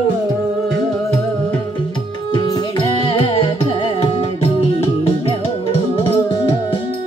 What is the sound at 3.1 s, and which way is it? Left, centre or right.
Music, left.